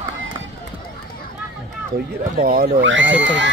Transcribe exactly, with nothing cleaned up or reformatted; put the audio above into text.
తొయ్యిరా ball.